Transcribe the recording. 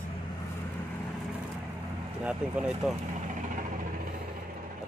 Kinating ko na ito.